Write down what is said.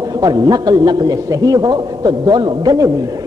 और नकल नकल सही हो तो दोनों गले मिल जाए।